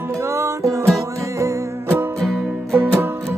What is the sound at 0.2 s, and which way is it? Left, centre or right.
Music, right.